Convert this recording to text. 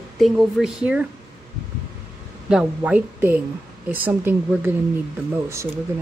Thing over here, that white thing is something we're gonna need the most. So we're gonna